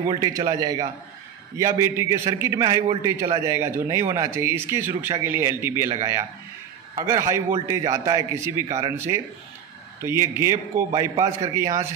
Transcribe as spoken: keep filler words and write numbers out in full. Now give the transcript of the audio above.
Voltage चला जाएगा या बैटरी के सर्किट में हाई वोल्टेज चला जाएगा, जो नहीं होना चाहिए। इसकी सुरक्षा के लिए L T B A लगाया। अगर हाई वोल्टेज आता है किसी भी कारण से तो ये गैप को बाईपास करके यहाँ से।